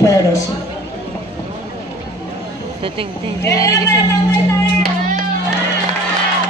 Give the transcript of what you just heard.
Poderoso. Tiene que ser.